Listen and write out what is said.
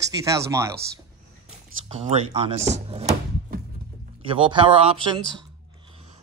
60,000 miles. It's great on this. You have all power options.